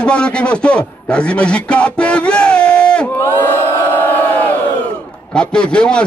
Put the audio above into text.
Barulho quem gostou das rimas de KPV! KPV 1 a